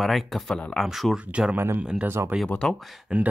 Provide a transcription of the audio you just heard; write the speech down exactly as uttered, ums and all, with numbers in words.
ይከፈላል። I'm sure ጀርመንም እንደዛው በየቦታው።